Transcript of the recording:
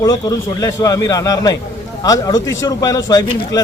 करून सोडल्याशिवाय आम्ही राहणार नाही. आज 3800 रुपयानं सोयाबीन विकल्या.